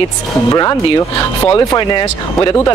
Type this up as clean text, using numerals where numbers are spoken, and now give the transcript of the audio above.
It's brand new, fully furnished with a total